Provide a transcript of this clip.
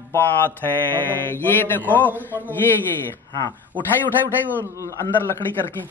बात है, ये देखो, ये हाँ उठाई उठाई उठाई वो अंदर लकड़ी करके।